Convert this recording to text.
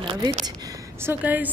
Love it. So guys.